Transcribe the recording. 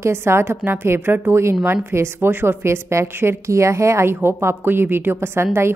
के साथ अपना favourite 2-in-1 face wash और face pack share किया है। I hope आपको ये वीडियो पसंद आई।